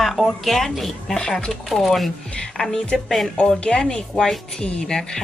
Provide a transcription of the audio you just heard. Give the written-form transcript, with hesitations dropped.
ออร์แกนิกนะคะทุกคน อันนี้จะเป็น organic white tea นะคะ